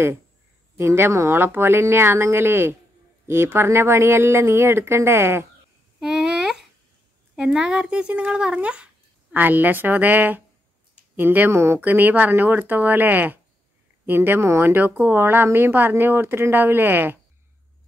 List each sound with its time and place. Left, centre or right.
0.7 s speech: right
5.9 s a sound: centre
7.3 s speech: centre